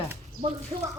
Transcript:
มึงคือว่า